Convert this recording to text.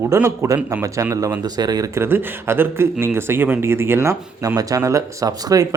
உடனுக்குடன் நம்ம சேனலில் வந்து சேர இருக்கிறது. அதற்கு நீங்கள் செய்ய வேண்டியது எல்லாம் நம்ம சேனலை சப்ஸ்கிரைப்.